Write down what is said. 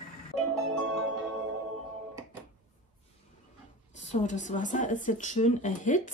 So, das Wasser ist jetzt schön erhitzt.